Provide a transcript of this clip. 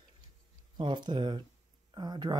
Off the drive.